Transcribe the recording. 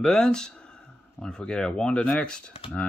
Burns. Wonder if we get our Wanda next. No,